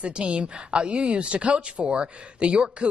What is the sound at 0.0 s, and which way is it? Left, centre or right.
A woman's voice, right.